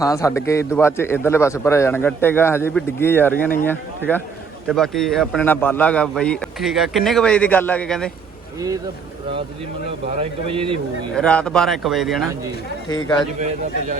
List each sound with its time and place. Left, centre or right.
0.0 s a man's voice: centre
10.1 s a man's voice: right
11.1 s a man's voice: centre